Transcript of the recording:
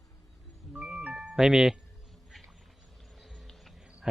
ไม่มี